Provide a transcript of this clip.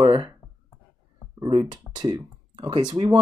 Root 2. Okay, so we want